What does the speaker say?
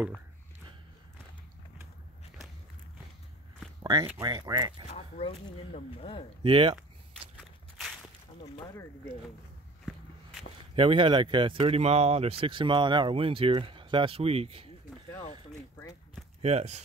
Off-roading in the mud. Yeah. I'm a mudder today. Yeah, we had like 30 mile to 60 mile an hour winds here last week. You can tell from these branches. Yes.